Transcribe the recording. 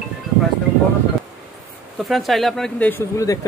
এটার প্রাইস থাকবে 1500 টাকা। তো ফ্রেন্ডস, চাইলে আপনারা কিন্তু এই শুজগুলো দেখতে।